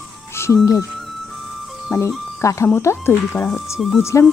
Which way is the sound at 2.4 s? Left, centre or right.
Left.